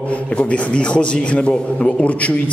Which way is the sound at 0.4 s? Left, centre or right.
Centre.